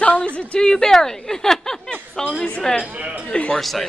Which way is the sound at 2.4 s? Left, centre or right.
Centre.